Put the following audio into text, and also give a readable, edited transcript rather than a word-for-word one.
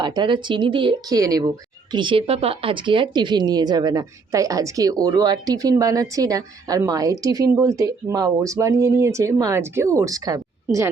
Butter আর চিনি দিয়ে খেয়ে নেব। ক্রিসের পাপা আজকে আর টিফিন নিয়ে যাবে না, তাই আজকে ওরও আর টিফিন বানাচ্ছি না। আর মায়ের টিফিন বলতে মা ওটস বানিয়ে নিয়েছে, মা আজকে ওটস খাবে।